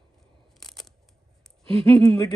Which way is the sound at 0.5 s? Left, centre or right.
Centre.